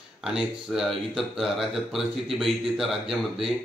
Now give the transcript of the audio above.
आणि इतर राज्यात परिस्थिती बघितली तर राज्यामध्ये.